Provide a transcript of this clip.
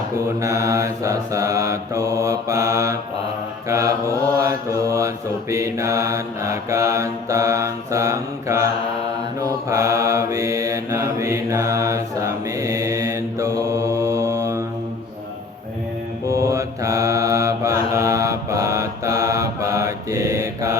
guṇassa saddo pāpaggaho dussupinaṃ akantaṃ saṅghānubhāvena vināsamentu. Sabbe buddhā balappattā paccekānañca